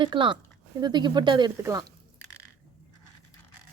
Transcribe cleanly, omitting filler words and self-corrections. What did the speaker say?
எடுக்கலாம். இதை தூக்கி போட்டு அதை எடுத்துக்கலாம்.